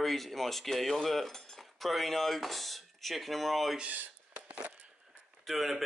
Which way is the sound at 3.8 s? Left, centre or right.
Right.